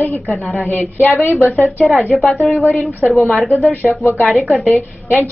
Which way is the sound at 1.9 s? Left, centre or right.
Centre.